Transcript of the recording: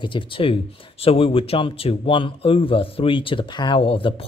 2. So we would jump to 1 over 3 to the power of the